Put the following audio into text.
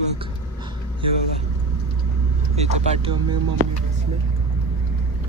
हे बघा, इथे पाठी मम्मी बसले.